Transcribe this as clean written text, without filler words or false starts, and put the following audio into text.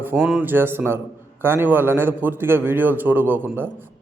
ఫోన్లు చేస్తున్నారు. కానీ వాళ్ళు అనేది పూర్తిగా వీడియోలు చూడకోకుండా.